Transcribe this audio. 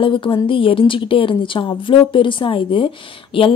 அளவுக்கு வந்து எரிஞ்சிக்கிட்டே இருந்துச்சு. அவ்வளோ பெருசாக இது.